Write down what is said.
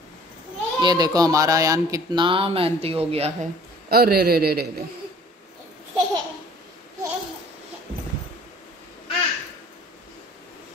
ये देखो हमारा अयान कितना मेहनती हो गया है। अरे रे रे रे रे।